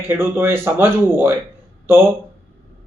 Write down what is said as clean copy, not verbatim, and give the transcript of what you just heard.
ખેડૂતોએ સમજવું હોય તો.